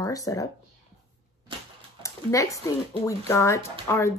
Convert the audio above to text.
Setup. Next thing we got are